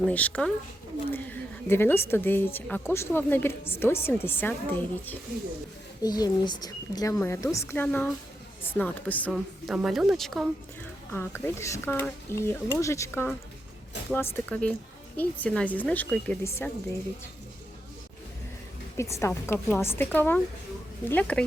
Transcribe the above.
Знижка 99, а коштував набір 179. Ємність для меду скляна з надписом та малюночком, а кришка і ложечка пластикові, і ціна зі знижкою 59. Підставка пластикова для кришки.